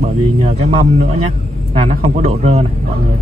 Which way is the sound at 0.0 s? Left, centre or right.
Right.